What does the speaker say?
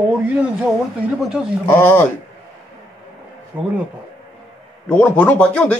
5, 6 이랬는데 제가 오늘 또 1번 쳐서 1번. 아, 왜 그러노 또? 요거는 번호 바뀌면 되지.